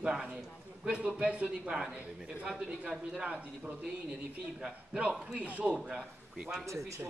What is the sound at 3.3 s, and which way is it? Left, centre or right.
Speech, right.